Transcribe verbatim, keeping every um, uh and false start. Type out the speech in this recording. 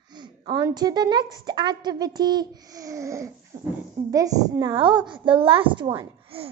On to the next activity. This now, the last one.